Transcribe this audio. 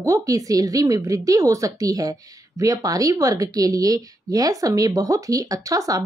की सैलरी में वृद्धि हो सकती है। व्यापारी वर्ग के लिए यह समय बहुत ही अच्छा साबित।